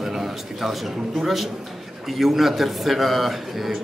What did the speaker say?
De las citadas esculturas y una tercera.